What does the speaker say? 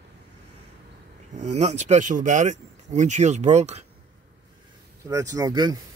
Nothing special about it. Windshield's broke, so that's no good.